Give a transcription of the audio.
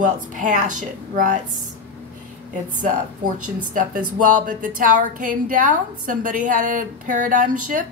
Well, it's passion, right? It's fortune stuff as well. But the tower came down. Somebody had a paradigm shift.